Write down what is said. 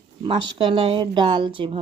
মাসকালাইয়ের ডাল যেভাবে।